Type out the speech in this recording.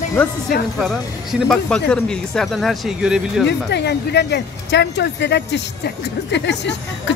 Nasıl senin paran? Şimdi bak bakarım bilgisayardan her şeyi görebiliyorum ben. Lütfen yani gülen çem çözlere çiş, çem çözlere şiş.